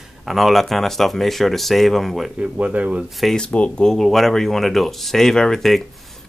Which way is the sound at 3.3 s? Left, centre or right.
Centre.